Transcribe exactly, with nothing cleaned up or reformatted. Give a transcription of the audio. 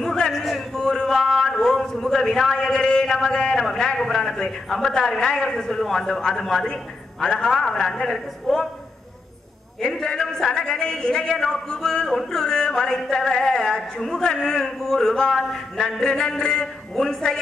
சுமுகன் கூறுவான். ஓம் சுமுக விநாயகரே நமக. நம்ம விநாயகர் புராணத்துல ஐம்பத்தாறு விநாயகருக்கு சொல்லுவோம். அந்த அது மாதிரி அழகா அவர் அந்தகருக்கு ஓம் என்றனும் சனகனை இணைய நோக்குவு ஒன்றுரு மறைத்தவ அச்சுமுகன் கூறுவான். நன்று நன்று உன் செயல்.